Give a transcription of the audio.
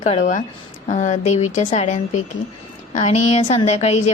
कळवा देवीच्या साड्यांपैकी. आणि संध्याकाळी जे.